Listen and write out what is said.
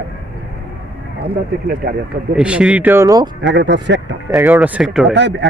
আমরা তো এখানে দাঁড়িয়ে আছি। এই সিঁড়িটা হলো 11টা সেক্টর। 11টা সেক্টরে। অতএব।